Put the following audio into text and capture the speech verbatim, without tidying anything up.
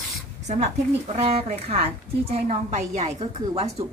สำหรับเทคนิคแรกเลยค่ะ ที่จะให้น้องใบใหญ่ก็คือวัสดุ